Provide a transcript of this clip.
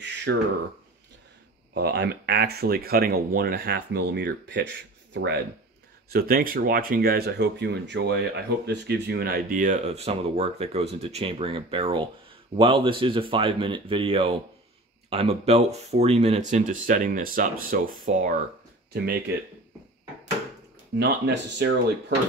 Sure, I'm actually cutting a 1.5 millimeter pitch thread. So thanks for watching, guys. I hope you enjoy. I hope this gives you an idea of some of the work that goes into chambering a barrel. While this is a 5-minute video, I'm about 40 minutes into setting this up so far to make it not necessarily perfect.